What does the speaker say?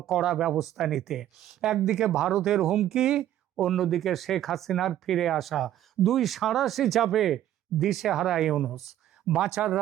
কড়া ব্যবস্থা নিতে। একদিকে ভারতের হুমকি, অন্যদিকে শেখ হাসিনার ফিরে আসা, দুই সাঁড়াশি চাপে দিশেহারা ইউনূস। বাঁচার।